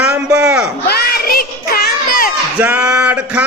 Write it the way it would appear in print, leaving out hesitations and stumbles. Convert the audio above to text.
खांब. बारीक खांब. जाड.